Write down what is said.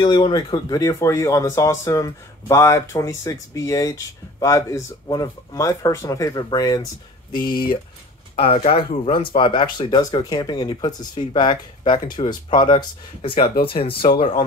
Really want to make a quick video for you on this awesome Vibe 26BH. Vibe is one of my personal favorite brands. The guy who runs Vibe actually does go camping, and he puts his feedback back into his products. It's got built-in solar on